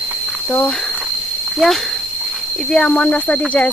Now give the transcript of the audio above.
To, yeah, etia moikhan rasta te jai.